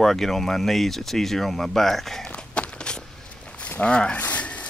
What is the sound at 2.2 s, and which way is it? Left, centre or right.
Walk, left.